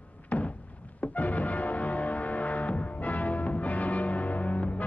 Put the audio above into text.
(no speech)